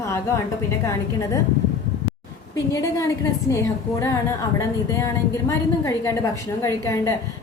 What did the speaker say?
ഭാഗമാണ് കേട്ടോ പിന്നെ കാണിക്കണത്. പിന്നീട് കാണിക്കുന്ന സ്നേഹക്കൂടാണ്. അവിടെ നിതയാണെങ്കിൽ മരുന്നും കഴിക്കാണ്ട് ഭക്ഷണവും കഴിക്കാണ്ട്.